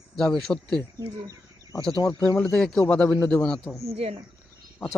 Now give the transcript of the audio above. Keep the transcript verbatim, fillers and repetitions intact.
যাবে, সত্যি? জি। আচ্ছা, তোমার ফ্যামিলি থেকে কেউ বাধা বিঘ্ন দেবে না তো? জি না। আচ্ছা।